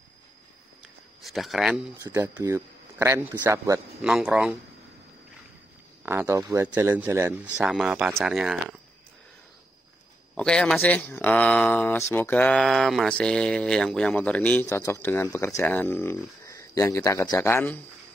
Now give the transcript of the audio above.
Sudah keren, sudah keren, bisa buat nongkrong atau buat jalan-jalan sama pacarnya. Oke ya masih, semoga masih yang punya motor ini cocok dengan pekerjaan yang kita kerjakan.